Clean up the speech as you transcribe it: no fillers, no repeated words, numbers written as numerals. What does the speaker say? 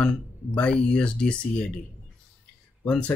Buy USDCAD. Once.